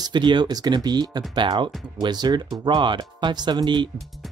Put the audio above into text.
This video is going to be about Wizard Rod 570.